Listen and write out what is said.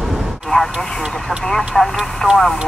Has issued a severe thunderstorm.